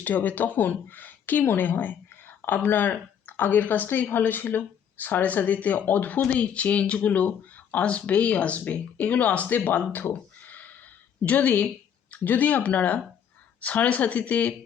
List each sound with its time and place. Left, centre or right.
0.0 s a woman's voice: left
9.9 s a sound: left
12.1 s a woman's voice: left